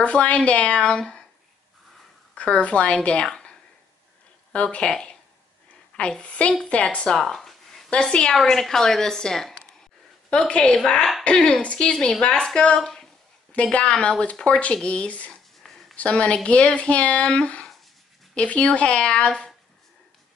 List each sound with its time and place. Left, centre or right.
0.0 s a woman's voice: left
2.3 s a woman's voice: left
7.3 s a sound: centre
7.9 s a woman's voice: centre
13.5 s a woman's voice: left